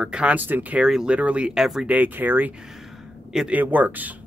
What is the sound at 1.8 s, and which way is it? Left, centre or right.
Speech, right.